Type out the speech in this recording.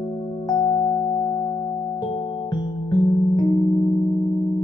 (no speech)